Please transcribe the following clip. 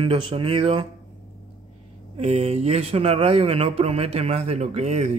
Lindo sonido. Y es una radio que no promete más de lo que es.